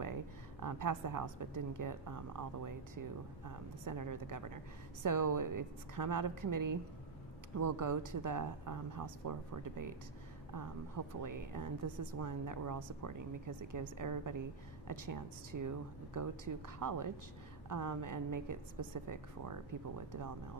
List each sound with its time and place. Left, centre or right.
0.6 s a woman's voice: right
10.5 s speech: right